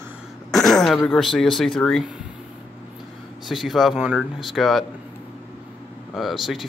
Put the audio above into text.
Abu Garcia C3 6500. It's got 60.